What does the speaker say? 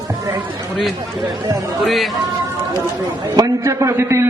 पंचक्रोशीतील.